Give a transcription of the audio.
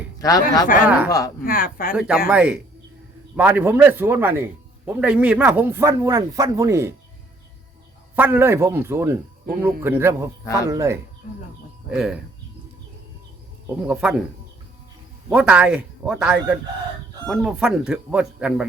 ครับครับ ฝัน พ่อ ค่ะฝัน คือจำไว้ บาดนี้ผมเลยสวนมานี่ ผมได้มีดมาผมฟันผู้นั้นฟันผู้นี้ฟันเลยผมสวนผมลุกขึ้นแล้วผมฟันเลย เออ ผมก็ฟันบ่ตายบ่ตายก็ มันมาฟันถึงบ่อัน